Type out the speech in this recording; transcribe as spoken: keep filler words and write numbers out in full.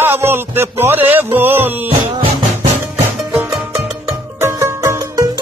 বলতে পরে ভুল।